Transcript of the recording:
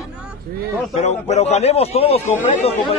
Pero ganemos todos completos, compañeros.